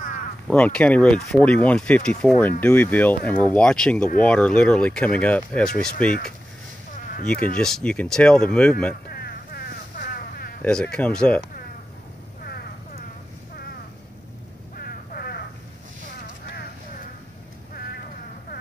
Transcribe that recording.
We're on County Road 4154 in Deweyville, and we're watching the water literally coming up as we speak. You can tell the movement as it comes up.